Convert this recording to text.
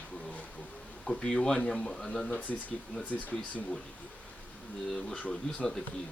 Копіюванням нацистської символіки. Ви що, дійсно такі?